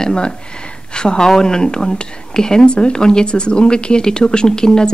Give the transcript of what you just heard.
Immer verhauen und gehänselt. Und jetzt ist es umgekehrt, die türkischen Kinder